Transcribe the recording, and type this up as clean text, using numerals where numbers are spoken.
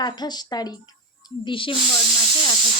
28 তারিখ, ডিসেম্বর মাসের 28।